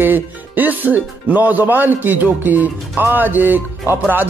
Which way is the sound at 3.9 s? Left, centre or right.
Right.